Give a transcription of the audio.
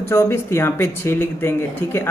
24, तो यहाँ पे 6 लिख देंगे, ठीक है।